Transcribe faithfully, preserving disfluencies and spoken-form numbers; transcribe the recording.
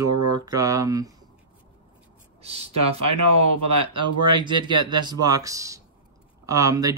Zoroark um, stuff. I know that uh, where I did get this box, um, they